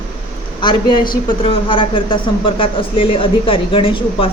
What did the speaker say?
आरबीआयशी पत्रव्यवहाराकरिता संपर्कात असलेले अधिकारी गणेश उपासने.